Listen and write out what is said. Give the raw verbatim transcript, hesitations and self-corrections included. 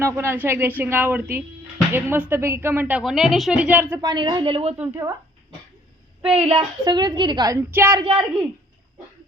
कोणाला शेवग्या शेंगा आवडती, एक मस्तपैकी कमेंट टाकू. ज्ञानेश्वरी, जारचं पाणी राहिलेलं ओतून ठेवा प्यायला. सगळेच गेली का? आणि चार जार घे.